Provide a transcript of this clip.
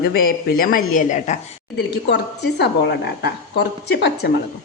വേപ്പില, മല്ലിയില കേട്ടോ. ഇതിലേക്ക് കുറച്ച് സബോള ഇടാം കേട്ടോ, കുറച്ച് പച്ചമുളകും.